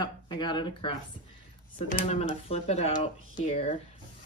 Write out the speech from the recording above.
Yep, I got it across. So then I'm gonna flip it out here.